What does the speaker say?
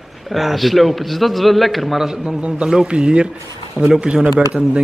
slopen. Dus dat is wel lekker, maar dan loop je hier en dan loop je zo naar buiten en dan denk